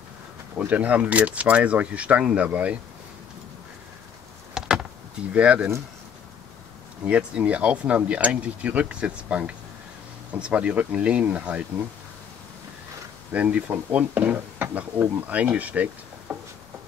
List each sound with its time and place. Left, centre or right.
0.6 s speech: centre
4.6 s power windows: centre
5.3 s speech: centre
7.1 s speech: centre
13.3 s speech: centre